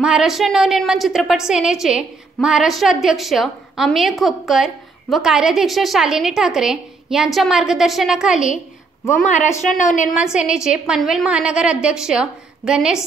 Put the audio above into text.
महाराष्ट्र नवनिर्माण चित्रपट सेनेचे महाराष्ट्र अध्यक्ष अमेय खोपकर व कार्याध्यक्ष शालिनी ठाकरे यांच्या मार्गदर्शनाखाली व महाराष्ट्र नवनिर्माण सेनेचे पनवेल महानगर अध्यक्ष गणेश.